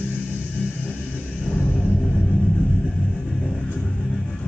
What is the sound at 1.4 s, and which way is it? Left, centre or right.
Music, left.